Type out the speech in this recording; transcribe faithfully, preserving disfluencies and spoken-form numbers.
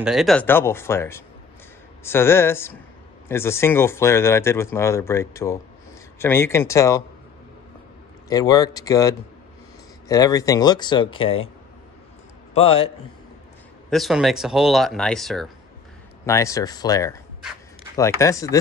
It does double flares. So this is a single flare that I did with my other brake tool. Which, I mean, you can tell it worked good. And everything looks okay. But this one makes a whole lot nicer, nicer flare. Like this, this.